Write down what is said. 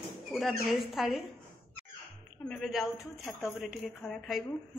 ପୁରା ଭେଜ୍ ଥାଳି। ଆମେ ଏବେ ଯାଉଛୁ ଛାତ ଉପରେ ଟିକେ ଖରା ଖାଇବୁ।